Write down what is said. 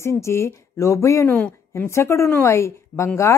లోభయును హింసకుడును అయి బంగారు.